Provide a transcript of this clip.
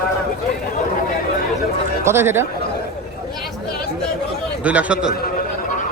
কত হয়েছে এটা? 2,70,000।